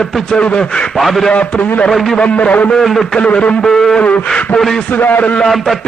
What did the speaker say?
ചെയ്ത് പാതിരാത്രിയിൽ ഇറങ്ങി വന്ന് റൗളയിലേക്കൽ വരുമ്പോൾ പോലീസുകാരെല്ലാം തട്ടി.